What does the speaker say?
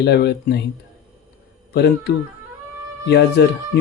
वळत नाहीत. परंतु या जर.